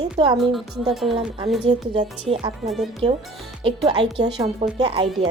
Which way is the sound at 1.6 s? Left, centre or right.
Centre.